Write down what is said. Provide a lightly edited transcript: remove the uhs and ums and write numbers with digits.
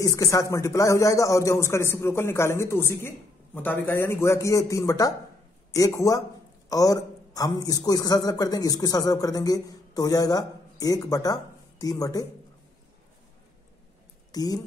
इसके साथ मल्टीप्लाई हो जाएगा और जब उसका रेसिप्रोकल निकालेंगे तो उसी के मुताबिक आएगा, यानी गोया कि ये 3/1 हुआ और हम इसको इसके साथ ज़रब कर देंगे, इसके साथ ज़रब कर देंगे तो हो जाएगा 1/3/3।